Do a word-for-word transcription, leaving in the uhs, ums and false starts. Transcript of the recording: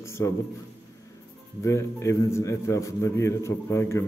Alıp ve evinizin etrafında bir yere toprağa gömün.